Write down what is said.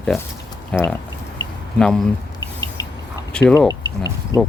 จะ นำ เชื้อโรคนะโรค